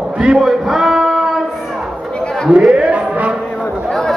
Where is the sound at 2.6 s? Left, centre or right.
Centre.